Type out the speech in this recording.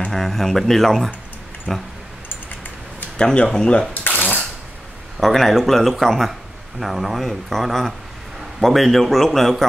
Hàng bịch ni lông ha. Đó. Cắm vô không lên. Đó. Rồi cái này lúc lên lúc không ha. Cái nào nói có đó ha. Bỏ pin vô lúc lên lúc không.